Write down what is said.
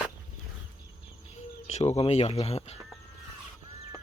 โซ่ก็ไม่หย่อนแล้วฮะ